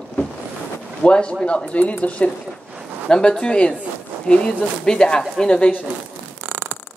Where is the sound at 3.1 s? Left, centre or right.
Centre.